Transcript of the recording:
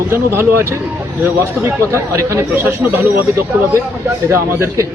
লোকজনও ভালো আছে, বাস্তবিক কথা। আর এখানে প্রশাসনও ভালোভাবে দক্ষভাবে এরা আমাদেরকে।